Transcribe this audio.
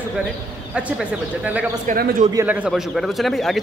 शुक्र है, अच्छे पैसे बच जाते हैं। अल्लाह का बस करम है, जो भी अल्लाह का सबर शुक्र है। तो चलें भाई आगे।